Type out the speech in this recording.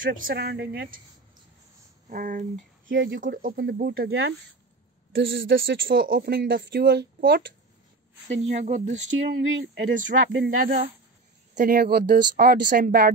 Strip surrounding it. And here you could open the boot again. This is the switch for opening the fuel port. Then you have got the steering wheel. It is wrapped in leather. Then you have got this R-Design badge.